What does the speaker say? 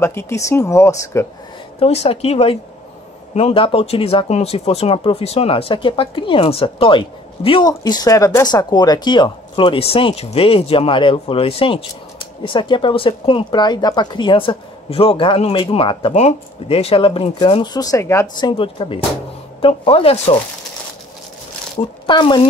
Aqui que se enrosca. Então isso aqui não dá para utilizar como se fosse uma profissional. Isso aqui é para criança, toy. Viu esfera dessa cor aqui, ó, fluorescente, verde, amarelo fluorescente? Isso aqui é para você comprar e dar para criança jogar no meio do mato, tá bom? Deixa ela brincando, sossegado, sem dor de cabeça. Então, olha só o tamanho.